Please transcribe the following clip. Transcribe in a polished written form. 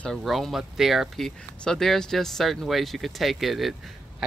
Aromatherapy. So there's just certain ways you could take it. I